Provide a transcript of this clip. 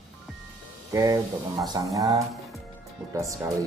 Oke, untuk memasangnya mudah sekali.